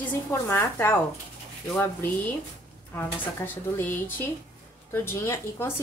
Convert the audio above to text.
Desenformar, tá, ó. Eu abri a nossa caixa do leite todinha e consegui.